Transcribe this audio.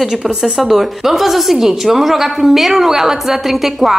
De processador. Vamos fazer o seguinte, vamos jogar primeiro no Galaxy A34.